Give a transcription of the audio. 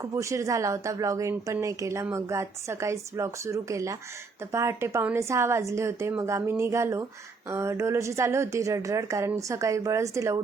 खूप उशीर झाला होता, ब्लॉग एंड पण नाही केला. मग आज सकाळीच ब्लॉग सुरू केला. तर पहाटे 5:45 वाजले होते. मग आम्ही निघालो. डोलोची चालू होती रडरड, कारण सकाळी बळच तिला.